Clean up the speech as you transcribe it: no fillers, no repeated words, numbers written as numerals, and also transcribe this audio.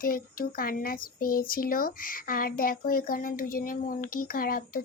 একটু কান্না পেয়েছিল। আর দেখো এখানে দুজনের মন কি খারাপ। তো।